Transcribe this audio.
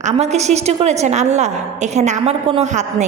আমাকে সৃষ্টি করেছেন আল্লাহ, এখানে আমার কোনো হাত নেই।